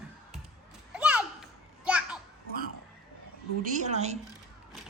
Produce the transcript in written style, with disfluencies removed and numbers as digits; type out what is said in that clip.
ว้าว ดูดิอะไร